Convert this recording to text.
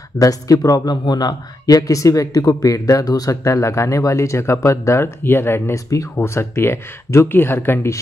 दस्त की प्रॉब्लम होना या किसी व्यक्ति को पेट दर्द हो सकता है, लगाने वाली जगह पर दर्द या रेडनेस भी हो सकती है, जो कि हर कंडीशन।